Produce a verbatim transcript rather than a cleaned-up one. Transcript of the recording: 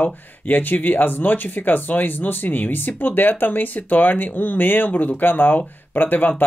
E ative as notificações no sininho. E se puder, também se torne um membro do canal para ter vantagem.